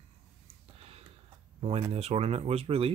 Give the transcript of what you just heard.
When this ornament was released.